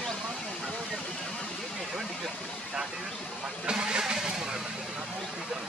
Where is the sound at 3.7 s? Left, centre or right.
Right.